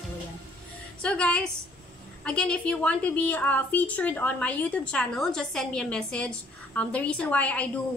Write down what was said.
So, yan. So guys, again, if you want to be featured on my YouTube channel, just send me a message. The reason why I do